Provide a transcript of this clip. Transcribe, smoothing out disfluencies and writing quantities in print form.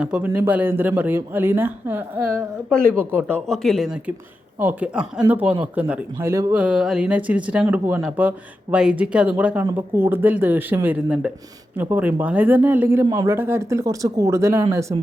അപ്പോൾ പിന്നെ ബാലചന്ദ്രൻ പറയും, അലീന പള്ളി പൊക്കോട്ടോ, ഓക്കെ അല്ലേ നോക്കും. ഓക്കെ, ആ എന്ന് പോകാൻ നോക്കുമെന്നറിയും. അതിൽ അലീന ചിരിച്ചിട്ട് അങ്ങോട്ട് പോവാണ്. അപ്പോൾ വൈജിക്ക് അതും കൂടെ കാണുമ്പോൾ കൂടുതൽ ദേഷ്യം വരുന്നുണ്ട്. അപ്പോൾ പറയും, ബാലചന്ദ്രൻ അല്ലെങ്കിലും അവളുടെ കാര്യത്തിൽ കുറച്ച് കൂടുതലാണ്.